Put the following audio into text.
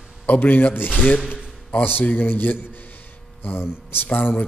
Opening up the hip, also you're going to get spinal.